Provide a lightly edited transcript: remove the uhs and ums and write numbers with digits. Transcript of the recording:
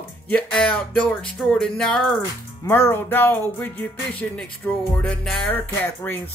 you outdoor extraordinaire. Merle Dog with your fishing extraordinaire. Catherine.